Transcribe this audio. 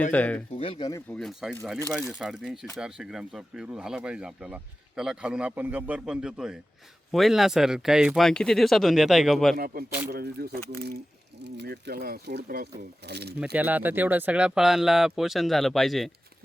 पाहिजे. फुगेल का नाही फुगेल, साईज झाली पाहिजे. 350-400 ग्रॅमचा पेरू झाला पाहिजे आपल्याला. त्याला खालून आपण गब्बर पण देतोय. होईल ना सर काही, पण किती दिवसातून देताय गब्बर? पण आपण 15-20 दिवसातून एक त्याला सोडत असतो खालून. मग त्याला आता तेवढं सगळ्या फळांना पोषण झालं पाहिजे.